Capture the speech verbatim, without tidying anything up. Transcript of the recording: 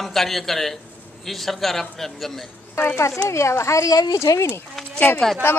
કાર્ય કરે એ સરકાર આપણે ગમે. સરકાર છે હારી આવી જોવી ને સરકાર.